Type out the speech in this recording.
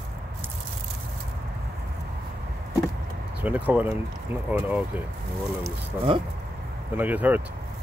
So when they cover them, no, oh, no, okay. Huh? Then I get hurt.